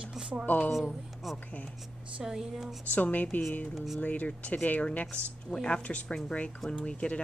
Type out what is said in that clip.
Before I can do it. Okay. So, you know. So maybe later today or next, after spring break when we get it.